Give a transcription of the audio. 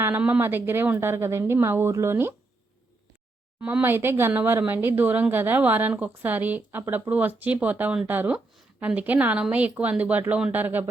నానమ్మ మా దగ్గరే ఉంటారు కదండి మా ఊర్లోని. అమ్మమ్మ అయితే గన్నవరం అండి, దూరం కదా, వారానికి ఒకసారి అప్పుడప్పుడు వచ్చి పోతూ ఉంటారు. అందుకే నానమ్మ ఎక్కువ అందుబాటులో ఉంటారు కాబట్టి.